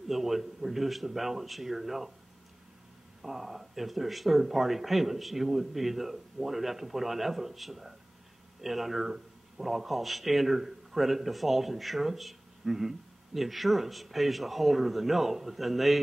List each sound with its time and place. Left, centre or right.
0.1 s speech: centre
3.2 s speech: centre
12.6 s a sound: centre
13.4 s speech: centre